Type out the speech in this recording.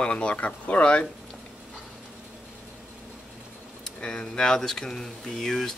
1 molar copper chloride. And now this can be used.